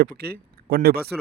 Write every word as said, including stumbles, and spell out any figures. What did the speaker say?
వైపుకి కొన్ని బస్సులు.